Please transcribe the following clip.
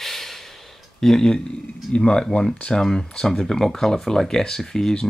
You might want something a bit more colourful, I guess, if you're using